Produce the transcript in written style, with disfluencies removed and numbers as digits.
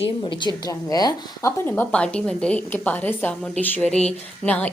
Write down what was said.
முடிச்சிடுறாங்க. அப்போ நம்ம பாட்டி வந்து இங்கே பாரு சாமுண்டீஸ்வரி, நான்